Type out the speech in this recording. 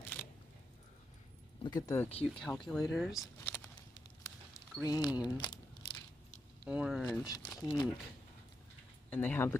Look at the cute calculators. Green, orange, pink, and they have the